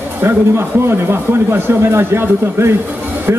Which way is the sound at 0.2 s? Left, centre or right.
Right.